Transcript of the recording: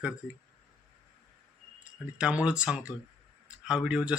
करतील. आणि त्यामुळंच सांगतोय, हा व्हिडिओ जास्त.